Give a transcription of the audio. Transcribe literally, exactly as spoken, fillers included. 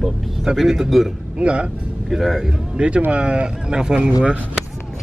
Tapi ditegur? Enggak. Kirain. Dia cuma nelpon gua.